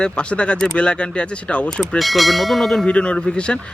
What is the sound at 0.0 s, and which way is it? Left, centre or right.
Speech, centre.